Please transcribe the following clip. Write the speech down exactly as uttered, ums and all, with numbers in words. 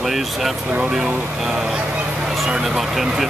Plays after the rodeo, uh, starting at about ten fifteen.